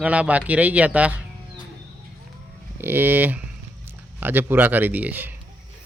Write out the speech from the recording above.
ઘણા બાકી રહી ગયા હતા, એ આજે પૂરા કરી દઈએ છીએ.